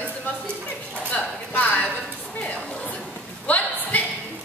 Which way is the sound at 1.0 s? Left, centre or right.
Left.